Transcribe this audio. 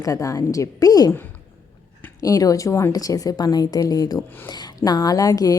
కదా అని చెప్పి ఈరోజు వంట చేసే పని అయితే లేదు. నాలాగే.